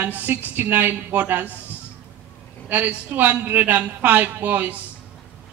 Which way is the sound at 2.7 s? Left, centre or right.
Right.